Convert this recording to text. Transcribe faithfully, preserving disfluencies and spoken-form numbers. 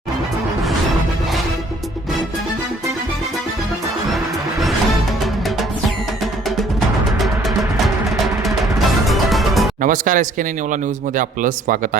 नमस्कार, S K nine Yeola न्यूजमध्ये आपलं स्वागत आहे.